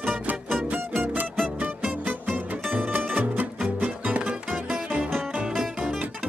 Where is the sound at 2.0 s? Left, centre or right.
Right.